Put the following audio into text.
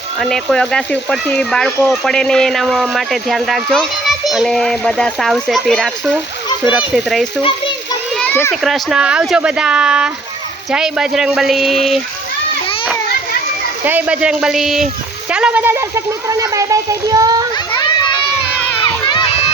અને કોઈ અગાસી ઉપરથી બાળકો પડે નહીં એના માટે ધ્યાન રાખજો. અને બધા સાવચેતી રાખશું, સુરક્ષિત રહીશું. જય શ્રી કૃષ્ણ. આવજો બધા. જય બજરંગબલી, જય બજરંગબલી. ચાલો બધા દર્શક મિત્રોને બાય બાય કહી દો.